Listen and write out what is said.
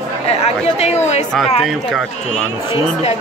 Aqui eu tenho esse cacto. Tem o cacto lá no fundo.